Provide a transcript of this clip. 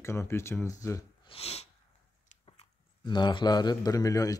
Ekonom pechimizni narxlari 1 million.